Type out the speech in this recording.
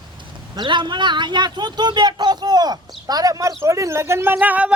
ભલા મણા, અહીંયા શું તું બેઠો છો? તારે માર છોડીને લગનમાં ના.